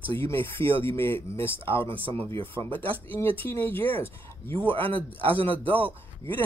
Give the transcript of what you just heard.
So you may feel you may miss out on some of your fun, but that's in your teenage years. You were as an adult, you didn't.